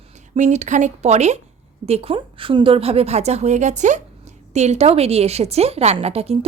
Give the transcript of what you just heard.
Minute খানেক পরে দেখুন সুন্দরভাবে ভাজা হয়ে গেছে, তেলটাও বেরিয়ে এসেছে, রান্নাটা কিন্তু।